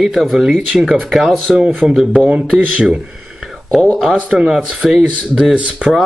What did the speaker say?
Of leaching of calcium from the bone tissue. All astronauts face this problem.